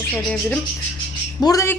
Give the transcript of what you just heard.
Söyleyebilirim. Burada ilk